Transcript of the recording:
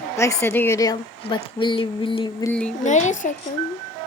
Bak seni görüyorum. Bak bili bili bili. Nereye saklandın?